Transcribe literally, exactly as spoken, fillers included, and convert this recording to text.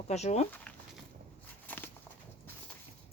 Покажу.